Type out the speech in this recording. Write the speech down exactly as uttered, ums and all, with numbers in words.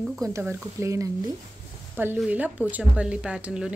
కొంతవరకు ప్లెయిన్ అండి. పళ్ళు ఇలా పోచంపల్లి ప్యాటర్న్లోనే.